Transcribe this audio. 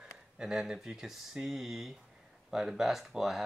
And then if you can see by the basketball, I have